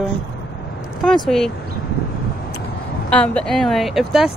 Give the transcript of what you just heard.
Come on, sweetie. But anyway, if that's